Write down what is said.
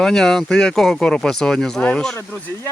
Таня, ти якого коропа сьогодні зловиш? Дай Боже, друзі, я